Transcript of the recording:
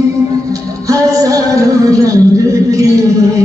हजारों रंग के।